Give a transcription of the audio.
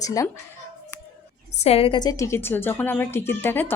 ছিলাম। স্যারের কাছে টিকিট ছিল, যখন আমরা টিকিট দেখাই।